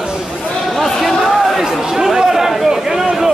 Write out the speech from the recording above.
Super, Danko, genau so.